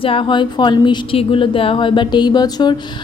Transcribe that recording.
যা হয় ফল মিষ্টি এগুলো দেওয়া হয়, বাট এই বছর।